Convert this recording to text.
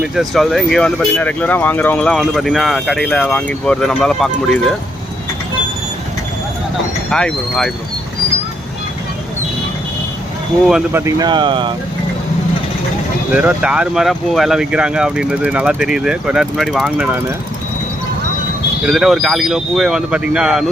Mixture stall. இங்கே வந்து பார்த்தீங்கன்னா ரெகுலராக வாங்குறவங்களாம் வந்து பார்த்தீங்கன்னா கடையில் வாங்கிட்டு போகிறது நம்மளால் பார்க்க முடியுது. Hi bro, hi bro. பூ வந்து பார்த்தீங்கன்னா இந்த தடவை தாறுமாறாக பூ எல்லாம் விற்கிறாங்க அப்படின்றது நல்லா தெரியுது. கொஞ்ச நேரத்துக்கு முன்னாடி வாங்கினேன் நான். கிட்டத்தட்ட ஒரு 1/4 கிலோ பூவே வந்து பார்த்தீங்கன்னா.